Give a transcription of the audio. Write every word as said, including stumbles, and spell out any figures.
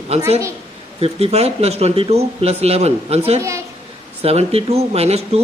Answer fifty five plus twenty two plus eleven. Answer seventy two minus two.